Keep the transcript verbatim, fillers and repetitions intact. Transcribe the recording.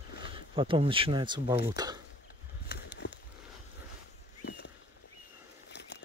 Потом начинается болото.